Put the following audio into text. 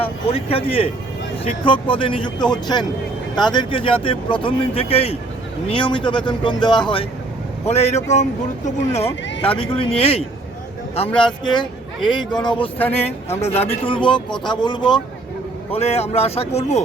পরীক্ষা দিয়ে শিক্ষক পদে নিযুক্ত হচ্ছেন তাদেরকে যাতে প্রথম দিন থেকেই নিয়মিত বেতনক্রম দেওয়া হয়। ফলে এরকম গুরুত্বপূর্ণ দাবিগুলি নিয়েই আমরা আজকে এই গণ অবস্থানে আমরা দাবি তুলব, কথা বলবো। ফলে আমরা আশা করব।